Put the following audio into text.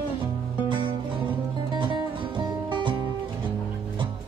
(no speech)